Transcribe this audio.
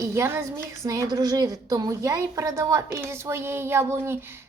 І я не зміг з нею дружити, тому я їй передавав зі своєї яблуні.